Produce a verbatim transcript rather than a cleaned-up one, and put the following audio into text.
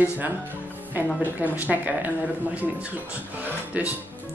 Zitten. En dan wil ik alleen maar snacken en dan heb ik nog geen zin in iets gezonds. Dus.